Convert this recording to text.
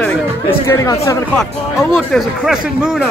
It's getting on 7 o'clock. Oh, look, there's a crescent moon.